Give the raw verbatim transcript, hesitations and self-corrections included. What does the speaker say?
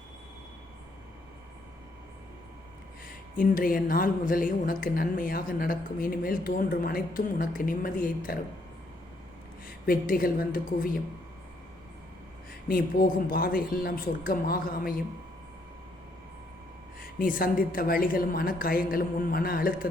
இன்றைய நாள் முதலே உனக்கு நன்மையாக நடக்கும். இனிமேல் தோன்றும் அனைத்தும் உனக்கு நிம்மதியை தரும். வெற்றிகள் வந்து குவியும். நீ போகும் பாதையெல்லாம் சொர்க்கமாக அமையும். நீ சந்தித்த வழிகளும் மனக்காயங்களும் உன் மன அழுத்த.